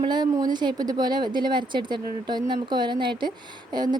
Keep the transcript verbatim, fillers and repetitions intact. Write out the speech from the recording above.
നമ്മൾ മൂന്ന് ഷേപ്പ് ഇതുപോലെ ഇതിൽ വരച്ചെടുത്തിട്ടുണ്ട് കേട്ടോ. ഇനി നമുക്ക് ഓരോന്നായിട്ട് ഒന്ന്.